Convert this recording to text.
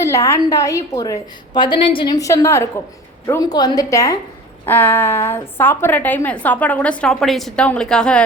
Land ஆகி இப்போ ஒரு 15 நிமிஷம்தான் இருக்கும். ரூமுக்கு வந்துட்டேன். சாப்பிட்ற டைம் சாப்பாடை கூட ஸ்டாப் பண்ணி வச்சுட்டு தான் உங்களுக்காக.